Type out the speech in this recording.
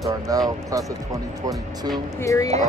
Darnell, class of 2022. Period.